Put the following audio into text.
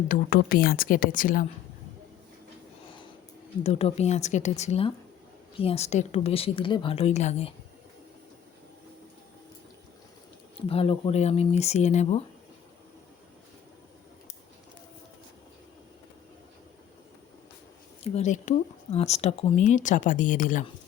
দুটো পেঁয়াজ কেটেছিলাম, পেঁয়াজটা একটু বেশি দিলে ভালোই লাগে। ভালো করে আমি মিশিয়ে নেব। এবার একটু আঁচটা কমিয়ে চাপা দিয়ে দিলাম।